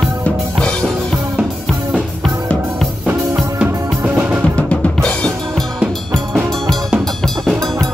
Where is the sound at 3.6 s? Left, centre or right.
Centre.